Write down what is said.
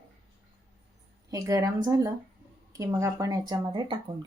हे गरम झालं की मग आपण याच्यामध्ये टाकून घेऊ.